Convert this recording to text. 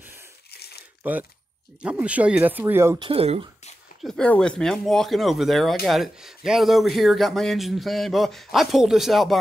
But I'm going to show you the 302. Just bear with me. I'm walking over there. I got it over here. Got my engine thing. But I pulled this out by